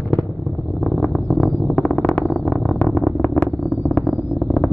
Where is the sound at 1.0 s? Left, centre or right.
Centre.